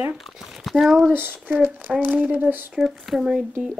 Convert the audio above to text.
Now the strip. I needed a strip for my DS.